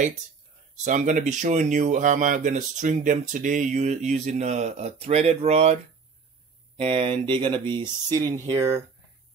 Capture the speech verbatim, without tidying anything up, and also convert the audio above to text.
Right. So I'm gonna be showing you how am I gonna string them today using a, a threaded rod, and they're gonna be sitting here.